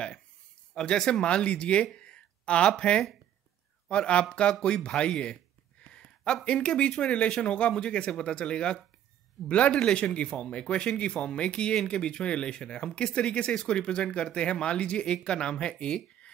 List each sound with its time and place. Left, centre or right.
0.7 s speech: centre
2.0 s a sound: centre
3.9 s speech: left